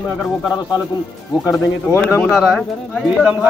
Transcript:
अगर वो करा तो साले तुम वो कर देंगे। तो कौन धमका रहा है? यही धमका।